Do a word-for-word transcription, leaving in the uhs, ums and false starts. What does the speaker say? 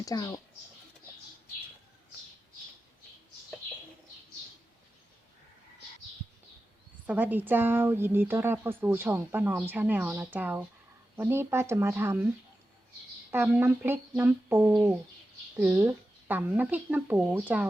เจ้า สวัสดีเจ้า ยินดีต้อนรับเข้าสู่ช่องป้าหนอม Channel นะเจ้า วันนี้ป้าจะมาทำตำน้ำพริกน้ำปู หรือตำน้ำพริกน้ำปูเจ้า